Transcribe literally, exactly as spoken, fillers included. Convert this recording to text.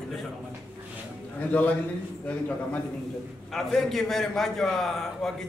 Ekincho olakili, ekincho kamati nikincho. Uh, thank you very much wa, wa.